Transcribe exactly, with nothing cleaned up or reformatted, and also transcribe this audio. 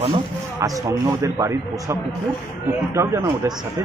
আর সঙ্গে ওদের বাড়ির পোষা কুকুর, কুকুরটাও যেন ওদের সাথে।